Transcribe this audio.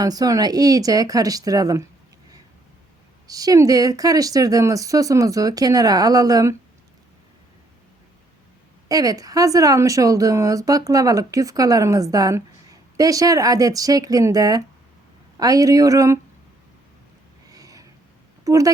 Sonra iyice karıştıralım. Şimdi karıştırdığımız sosumuzu kenara alalım. Evet, hazır almış olduğumuz baklavalık yufkalarımızdan 5'er adet şeklinde ayırıyorum. Burada.